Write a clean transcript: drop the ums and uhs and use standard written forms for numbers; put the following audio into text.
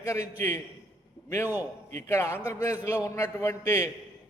సేకరించి మేము ఇక్కడ ఆంధ్రప్రదేశ్లో ఉన్నటువంటి